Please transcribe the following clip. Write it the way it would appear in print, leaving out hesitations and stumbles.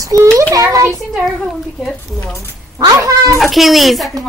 Sarah, have you seen Diary of a Wimpy Kid? No. I have. Okay, leave. Second.